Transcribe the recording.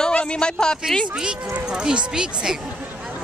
I mean my puppy. Can you speak? Can you speak? Say.